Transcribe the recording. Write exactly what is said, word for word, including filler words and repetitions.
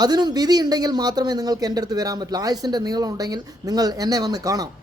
അതിനും വിധി ഉണ്ടെങ്കിൽ മാത്രമേ നിങ്ങൾക്ക് എന്റെ അടുത്ത് വരാൻ പറ്റുള്ളൂ. ആയുസിന്റെ നീളം ഉണ്ടെങ്കിൽ നിങ്ങൾ എന്നെ വന്ന് കാണാം.